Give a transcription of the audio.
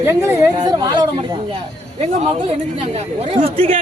எங்களை ஏக்கு சார் வாழ விட மாட்டேங்க. எங்க மக்கள் என்ன செஞ்சாங்க? ஒரே.